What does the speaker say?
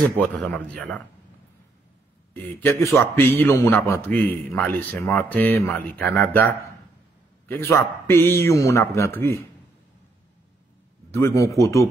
Enpòtan sa m ap di a la. E kèlkeswa peyi lon moun ap antre, m ale Sen Marten, m ale Kanada, kèlkeswa peyi yon moun ap rantre, dwe gon kote.